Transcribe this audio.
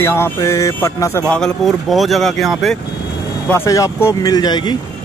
यहाँ पे पटना से भागलपुर बहुत जगह के यहाँ पे बसेज आपको मिल जाएगी।